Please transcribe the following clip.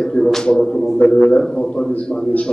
Kettő van a Balatonon belőle, a Talizmán és